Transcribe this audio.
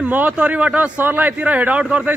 महोत्तरीबाट सर्लाहीतिर head out गर्दै।